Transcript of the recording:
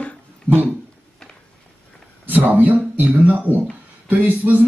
Был сравнен именно он. То есть вы